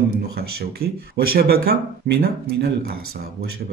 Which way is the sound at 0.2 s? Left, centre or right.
Right.